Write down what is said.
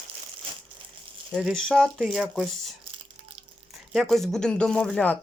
Рішати якось. Якось будемо домовлятися.